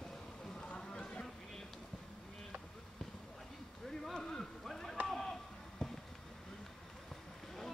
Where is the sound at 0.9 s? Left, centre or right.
Left.